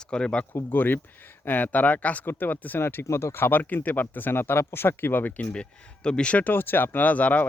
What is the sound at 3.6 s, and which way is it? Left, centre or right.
Speech, left.